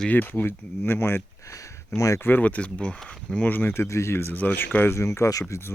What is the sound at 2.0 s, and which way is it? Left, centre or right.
Speech, left.